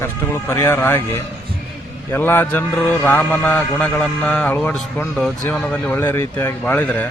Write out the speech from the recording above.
ಕಷ್ಟಗಳು ಪರಿಹಾರ ಆಗಿ ಎಲ್ಲ ಜನರು ರಾಮನ ಗುಣಗಳನ್ನು ಅಳವಡಿಸಿಕೊಂಡು ಜೀವನದಲ್ಲಿ ಒಳ್ಳೆಯ ರೀತಿಯಾಗಿ ಬಾಳಿದರೆ.